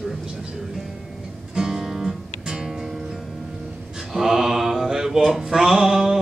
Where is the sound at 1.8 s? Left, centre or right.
Centre.